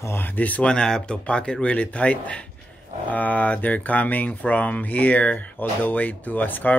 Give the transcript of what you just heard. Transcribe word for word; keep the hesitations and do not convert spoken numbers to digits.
Oh, this one I have to pack it really tight. Uh, they're coming from here all the way to uh, Scarborough.